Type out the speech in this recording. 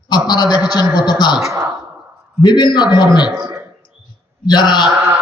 আপনারা দেখেছেন গতকাল বিভিন্ন ধর্মের যারা